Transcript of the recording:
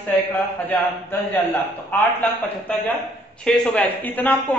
सैकड़ा, हजार, 10,000, लाख, तो 8,75,642 इतना आपको।